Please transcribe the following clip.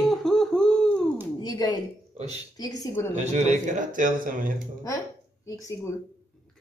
Uhul. Liga ele. Oxi. Clica e segura no Eu jurei que era a tela também. Hã? Clica e segura.